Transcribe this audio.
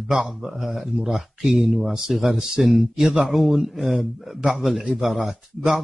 بعض المراهقين وصغار السن يضعون بعض العبارات.